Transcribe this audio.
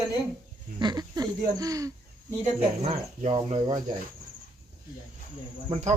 อนเอง 4 เดือน นี่ได้ ใหญ่ 8 เดือน มาก ยอมเลยว่าใหญ่ ใหญ่ใหญ่กว่า มันเท่า